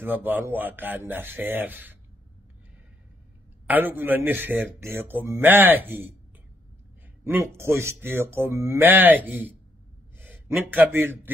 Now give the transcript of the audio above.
Baan u aqaanaa reer. Aniguna nin reer deeqo maahi, nin qoys deeqo maahi, nin qabiil.